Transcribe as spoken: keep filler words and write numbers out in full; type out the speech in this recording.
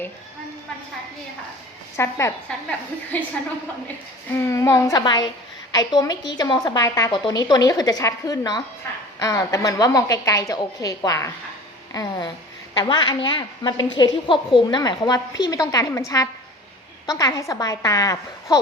มันมันชัดดีค่ะ ชัดแบบ ชัดแบบไม่เคยชัดมาก่อนเลย อืมมองสบาย ไอตัวเมื่อกี้จะมองสบายตากว่าตัวนี้ตัวนี้ก็คือจะชัดขึ้นเนาะ ค่ะ อ่าแต่เหมือนว่ามองไกลๆจะโอเคกว่า ค่ะ เออแต่ว่าอันเนี้ยมันเป็นเคสที่ควบคุมนั่นหมายความว่าพี่ไม่ต้องการให้มันชัด ต้องการให้สบายตาเพราะ